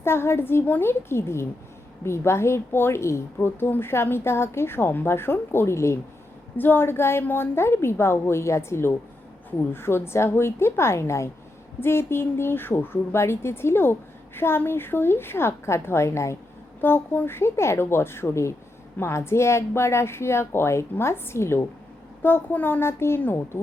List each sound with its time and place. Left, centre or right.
0.0 s a woman's voice: left
6.6 s a woman's voice: left
16.8 s a woman's voice: left
22.2 s a woman's voice: left